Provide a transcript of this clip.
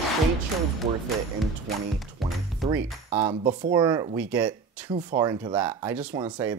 Trade shows worth it in 2023? Before we get too far into that, I just want to say